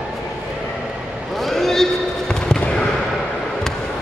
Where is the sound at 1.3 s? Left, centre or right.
Centre.